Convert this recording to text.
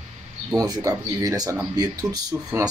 Gon jou k ap rive, lè sa n ap bliye tout soufrans.